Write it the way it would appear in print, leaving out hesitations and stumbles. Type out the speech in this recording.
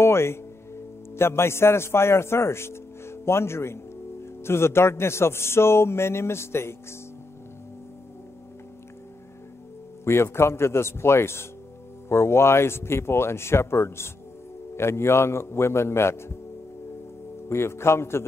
Joy that might satisfy our thirst, wandering through the darkness of so many mistakes. We have come to this place where wise people and shepherds and young women met. We have come to